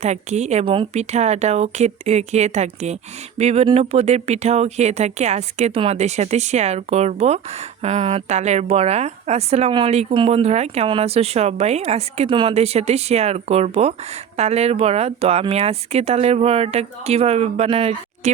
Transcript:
থাকি এবং পিঠাটাও খেয়ে থাকি, বিভিন্ন পদের পিঠাও খেয়ে থাকি। আজকে তোমাদের সাথে শেয়ার করব তালের বড়া। আসসালামু আলাইকুম বন্ধুরা, কেমন আছো সবাই? আজকে তোমাদের সাথে শেয়ার করব তালের বড়া। তো আমি আজকে তালের বড়াটা কীভাবে বানাই।